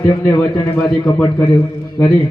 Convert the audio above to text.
તેમને વચનબાજી કપટ કરી.